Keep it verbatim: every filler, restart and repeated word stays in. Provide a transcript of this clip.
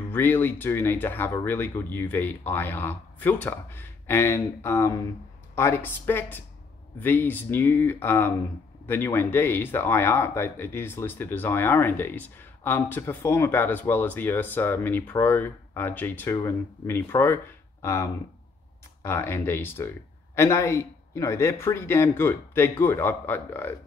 Really do need to have a really good U V I R filter. And um, I'd expect these new, um, the new N Ds, the I R, they, it is listed as I R N Ds, um, to perform about as well as the Ursa Mini Pro, uh, G two and Mini Pro um, uh, N Ds do. And they, you know, they're pretty damn good. They're good. I, I,